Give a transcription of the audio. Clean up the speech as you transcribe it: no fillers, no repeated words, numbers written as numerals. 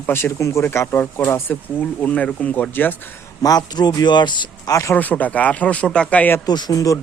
পাশে এরকম করে কাটওয়ার্ক করা আছে, ফুল ওড়না এরকম গর্জিয়াস। মাত্র ভিউয়ার্স 1800 টাকা। 1800 টাকায় এত সুন্দর।